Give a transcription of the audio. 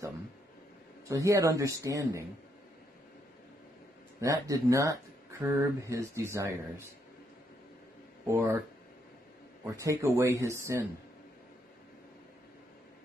Them. So he had understanding. That did not curb his desires or take away his sin.